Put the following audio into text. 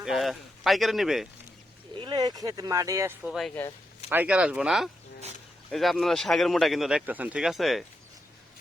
পাইকারি নিবে? এগুলো খেতে মাঠে আসবো পাইকার। পাইকার আসবো না? এই যে আপনারা শাকের মোটা কিন্তু দেখতেছেন, ঠিক আছে?